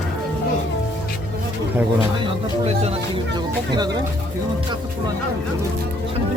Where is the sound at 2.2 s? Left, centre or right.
Right.